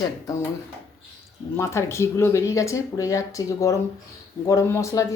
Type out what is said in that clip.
একদম ওই মাথার ঘিগুলো বেরিয়ে গেছে, পুড়ে যাচ্ছে। যে গরম গরম মশলা দিয়ে।